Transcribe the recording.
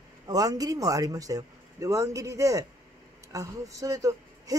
ワン切りもありましたよ。で、ワン切りで、それと、